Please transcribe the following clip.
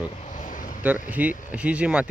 तर ही ही जी माती.